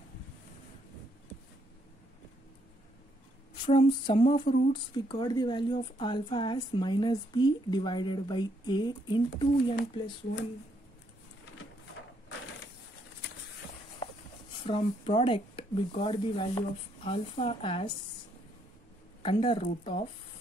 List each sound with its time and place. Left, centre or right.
3.6 s speech: left
14.6 s speech: left
19.2 s speech: left